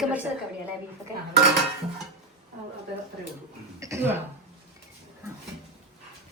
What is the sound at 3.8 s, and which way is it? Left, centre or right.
Speech, centre.